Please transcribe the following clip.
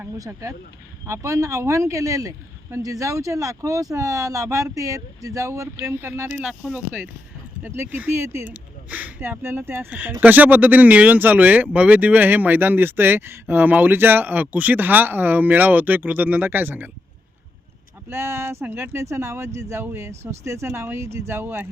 सांगू शकत. आपण आव्हान केलेलं आहे, पण जिजाऊचे लाखो लाभार्थी आहेत, जिजाऊवर प्रेम करणारी लाखो लोक आहेत, त्यातले किती येतील ते आपल्याला त्या 27. कशा पद्धतीने नियोजन चालू आहे? भव्य दिव्य हे मैदान दिसतंय, माऊलीच्या कुशीत हा मेळावा होतोय, कृतज्ञता काय सांगाल? आपल्या संघटनेचं नावच जिजाऊ आहे, संस्थेचं नावही जिजाऊ आहे.